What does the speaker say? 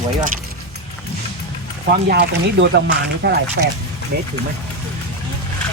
วยว่ะ ความยาวตรงนี้โดยประมาณนี้เท่าไหร่8 เมตรถึงไหม?